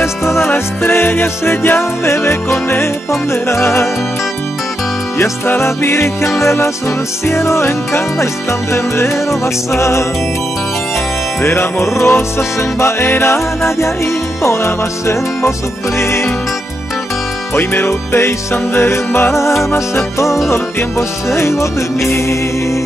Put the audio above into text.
Toda la estrella se llave con ponderá. Y hasta la Virgen del azul cielo en cada instante de basar. Veramos rosas en baerana ya y por más en sufrir. Hoy me lo peisan de más todo el tiempo se de mí.